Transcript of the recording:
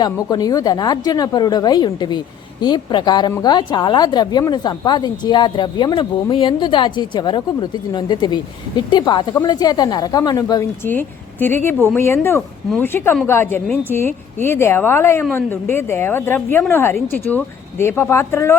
అమ్ముకొనియు ధనార్జనపరుడవై ఉంటివి. ఈ ప్రకారముగా చాలా ద్రవ్యమును సంపాదించి ఆ ద్రవ్యమును భూమి యందు దాచి చివరకు మృతి నొందితివి. ఇట్టి పాతకముల చేత నరకమనుభవించి తిరిగి భూమి యందు మూషికముగా జన్మించి ఈ దేవాలయమందుండి దేవద్రవ్యమును హరించుచు దీపపాత్రలో